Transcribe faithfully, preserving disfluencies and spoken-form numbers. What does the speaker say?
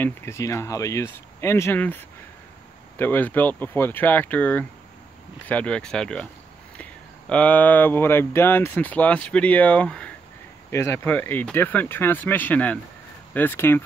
Because you know how they use engines that was built before the tractor, et cetera, et cetera. Uh, what I've done since last video is I put a different transmission in. This came